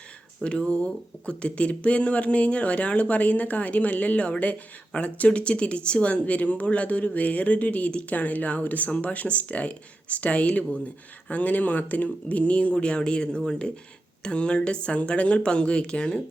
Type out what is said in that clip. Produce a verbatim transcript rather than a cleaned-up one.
ഒരു കുത്തിത്തിരിപ്പ് എന്ന് പറഞ്ഞു കഴിഞ്ഞാൽ ഒരാൾ പറയുന്ന കാര്യമല്ലല്ലോ അവിടെ വളച്ചൊടിച്ച് തിരിച്ച് വരുമ്പോൾ അതൊരു വേറൊരു രീതിക്കാണല്ലോ ആ ഒരു സംഭാഷണ സ്റ്റൈ സ്റ്റൈല് പോകുന്നത്. അങ്ങനെ മാത്തനും ബിന്നിയും കൂടി അവിടെ ഇരുന്നു കൊണ്ട് തങ്ങളുടെ സങ്കടങ്ങൾ പങ്കുവയ്ക്കുകയാണ്.